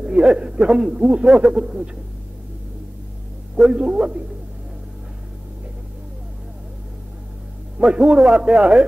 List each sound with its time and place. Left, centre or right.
0.0 s speech: centre
3.5 s speech: centre
7.8 s a man's voice: centre